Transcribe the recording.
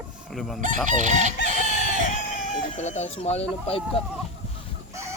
5 taon. Pwede pala tayo sumali ng 5 cup.